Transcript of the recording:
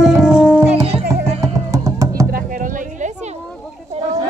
Y trajeron la iglesia.